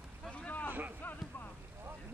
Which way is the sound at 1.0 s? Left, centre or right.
Left.